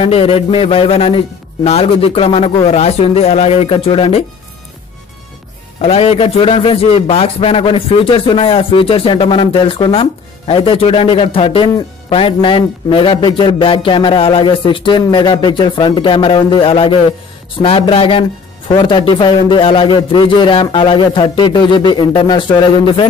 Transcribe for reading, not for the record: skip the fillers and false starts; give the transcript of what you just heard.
Redmi Y1 అని నాలుగు దిక్కుల మనకు రాసి ఉంది. అలాగే ఇక్కడ చూడండి ఫ్రెండ్స్, ఈ బాక్స్ పైన కొన్ని ఫీచర్స్ ఉన్నాయి. ఆ ఫీచర్స్ ఏంటో మనం తెలుసుకుందాం. అయితే చూడండి, ఇక్కడ 13.9 mega pixel back camera, అలాగే 16 mega pixel front camera ఉంది. అలాగే స్నాప్ డ్రాగన్ 435 ఉంది. అలాగే 3G RAM, అలాగే 32 GB internal storage ఉంది ఫ్రెండ్స్.